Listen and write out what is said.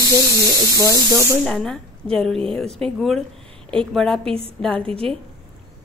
ज़रूरी है। एक बॉयल, दो बॉयल आना ज़रूरी है। उसमें गुड़ एक बड़ा पीस डाल दीजिए।